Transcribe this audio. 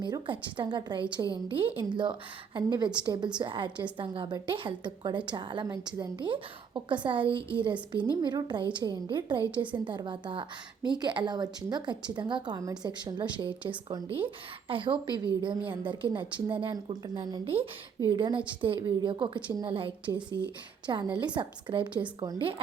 మీరు ఖచ్చితంగా ట్రై చేయండి. ఇందులో అన్ని వెజిటేబుల్స్ యాడ్ చేస్తాం కాబట్టి హెల్త్కి కూడా చాలా మంచిదండి. ఒక్కసారి ఈ రెసిపీని మీరు ట్రై చేయండి. ట్రై చేసిన తర్వాత మీకు ఎలా వచ్చిందో ఖచ్చితంగా కామెంట్ సెక్షన్లో షేర్ చేసుకోండి. I hope ఈ వీడియో మీ అందరికీ నచ్చిందని అనుకుంటున్నానండి. వీడియో నచ్చితే వీడియోకు ఒక చిన్న లైక్ చేసి ఛానల్ని సబ్స్క్రైబ్ చేసుకోండి.